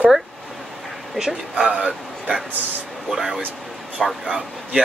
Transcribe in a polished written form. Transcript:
Court? Are you sure? That's what I always park up. Yeah.